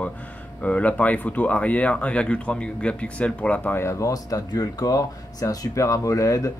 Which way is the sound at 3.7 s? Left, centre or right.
Left.